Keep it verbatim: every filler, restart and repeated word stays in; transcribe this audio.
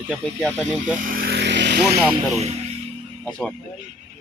त्याच्यापैकी आता नेमकं कोण आमदार होईल असं वाटतं?